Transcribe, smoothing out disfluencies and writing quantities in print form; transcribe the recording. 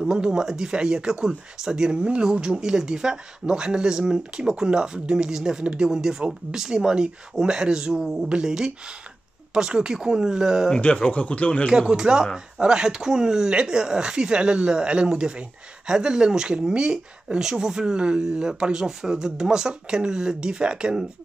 المنظومة الدفاعية ككل، c'est-à-dire من الهجوم إلى الدفاع. donc حنا لازم كيما كنا في 2019 نبداو ندافعوا بسليماني ومحرز وبلايلي، parce que كي يكون ندافعوا ككتله ونهاجموا ككتله راح تكون العبء خفيفة على المدافعين. هذا المشكل. mais نشوفوا في par exemple ضد مصر كان الدفاع كان.